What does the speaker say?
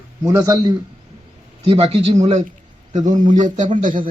मुलं चालली, ती बाकीची मुलं आहेत, त्या दोन मुली आहेत, त्या पण तशाच आहेत.